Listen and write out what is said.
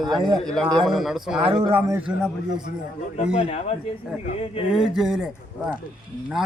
ఇలాంటివి ఏమైనా నడుస్తున్నాయా? ఆరు రమేష్ ఉన్నప్పుడు చేసిన ఏం చేయలే. నా.